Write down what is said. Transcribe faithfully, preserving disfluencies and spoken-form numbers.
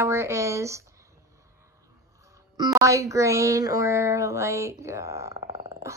Is migraine or like uh,